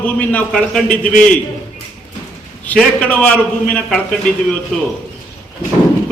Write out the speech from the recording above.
ಭೂಮಿ ನಾವು ಕಳ್ಕೊಂಡಿದ್ವಿ, ಶೇಕಡವಾರು ಭೂಮಿನ ಕಳ್ಕೊಂಡಿದ್ವಿ ಇವತ್ತು.